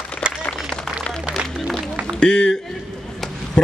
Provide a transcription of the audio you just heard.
И